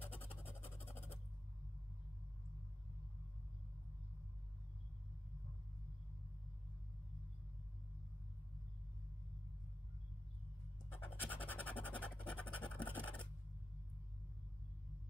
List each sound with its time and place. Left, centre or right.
0.0 s music: centre
11.0 s scratch: centre